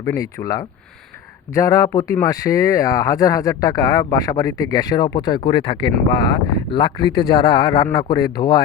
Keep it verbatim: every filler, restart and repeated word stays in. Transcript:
এই চুলা। যারা প্রতি মাসে হাজার হাজার টাকা বাসাবাড়িতে গ্যাসের অপচয় করে থাকেন বা লাকড়িতে যারা রান্না করে ধোয়া।